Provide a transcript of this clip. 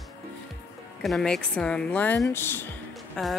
Gonna make some lunch.